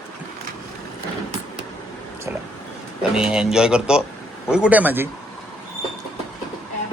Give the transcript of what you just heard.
चला, तर मी एन्जॉय करतो. होय, कुठे आहे माझी?